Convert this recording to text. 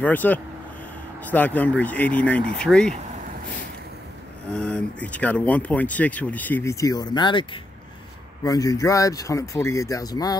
Versa. Stock number is 8093. It's got a 1.6 with a CVT automatic. Runs and drives, 148,000 miles.